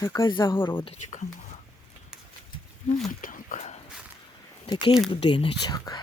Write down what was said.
Якась загородочка була. Ну, отак. Такий будиночок.